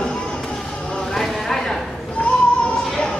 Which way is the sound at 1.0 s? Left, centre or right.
Centre.